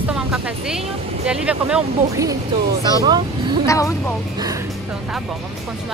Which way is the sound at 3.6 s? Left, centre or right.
Centre.